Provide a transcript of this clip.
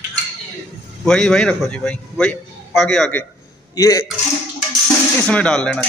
वही वही रखो जी, वही वही आगे आगे, ये इसमें डाल लेना।